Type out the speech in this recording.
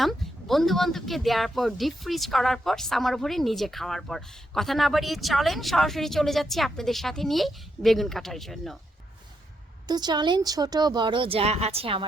বন্ধু বান্ধবকে দেওয়ার পর, ডিপ ফ্রিজ করার পর, সামার ভরে নিজে খাওয়ার পর। কথা না বাড়িয়ে চলেন সরাসরি চলে যাচ্ছি আপনাদের সাথে নিয়েই বেগুন কাটার জন্য। তো চলেন, ছোট বড় যা আছে আমার।